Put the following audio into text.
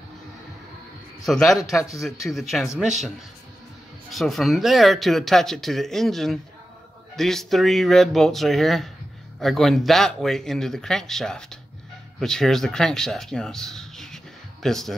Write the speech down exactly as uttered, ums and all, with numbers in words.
So that attaches it to the transmission. So from there, to attach it to the engine, these three red bolts right here are going that way into the crankshaft, which here's the crankshaft, you know, piston.